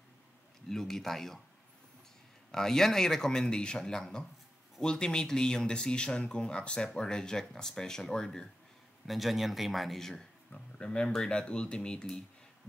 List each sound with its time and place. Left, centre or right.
0.7 s speech: centre
2.5 s speech: centre
9.0 s speech: centre